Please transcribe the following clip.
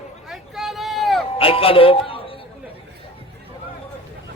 ऐका लोक.